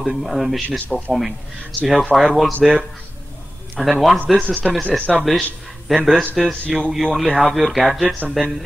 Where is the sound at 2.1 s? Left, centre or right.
Centre.